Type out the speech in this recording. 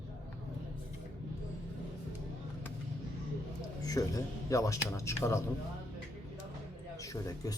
Şöyle yavaşça çıkaralım. Şöyle.